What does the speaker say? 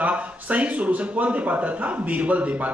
सही सॉल्यूशन कौन दे पाता था? बीरबल दे पाता।